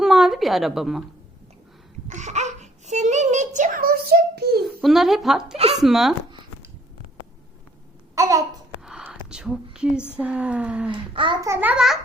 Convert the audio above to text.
Mavi bir araba mı? Senin için bu sürpriz. Bunlar hep Hot Wheels mı? Evet. Çok güzel. Altına bak.